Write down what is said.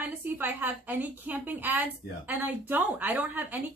To see if I have any camping ads, and I don't. I don't have any.